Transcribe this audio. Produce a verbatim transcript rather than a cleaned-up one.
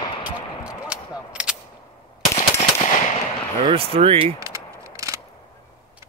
There's three.